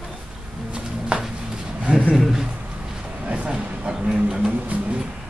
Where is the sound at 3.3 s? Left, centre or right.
Right.